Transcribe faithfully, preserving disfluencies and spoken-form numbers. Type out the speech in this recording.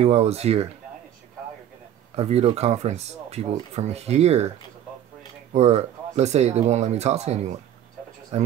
I was here. I video conference people from here, or let's say they won't let me talk to anyone. I mean,